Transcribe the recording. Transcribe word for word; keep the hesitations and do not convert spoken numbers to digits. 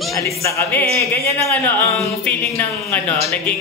Alis na kami. Ganyan ang ano, ang feeling ng ano, naging